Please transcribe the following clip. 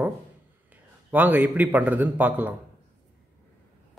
வாங்க எப்படி பண்ணுறதுன்னு பார்க்கலாம்.